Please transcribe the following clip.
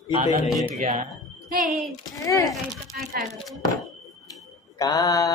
आनंद जीत गया। हे, काय खायला? का?